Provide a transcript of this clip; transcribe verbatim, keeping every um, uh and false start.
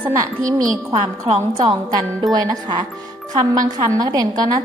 ษณะที่มีความคล้องจองกันด้วยนะคะคำบางคำนักเรียนก็น่า